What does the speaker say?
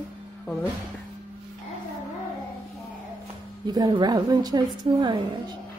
Hold on. You got a rattling chest too, huh, Ash?